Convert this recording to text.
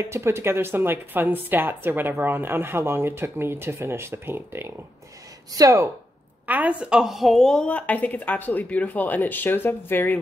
To put together some like fun stats or whatever on how long it took me to finish the painting. So as a whole, I think it's absolutely beautiful and it shows up very